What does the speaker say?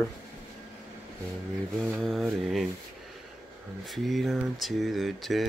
Everybody, on feet onto the day.